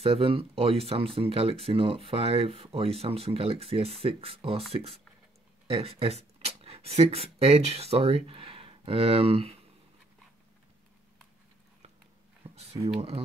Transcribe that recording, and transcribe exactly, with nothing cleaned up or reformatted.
seven or your Samsung Galaxy Note five or your Samsung Galaxy S six or six S S six Edge, sorry. Um, let's see what else.